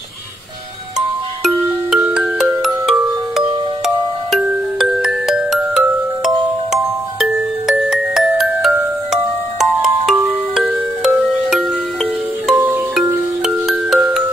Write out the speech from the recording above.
(no speech)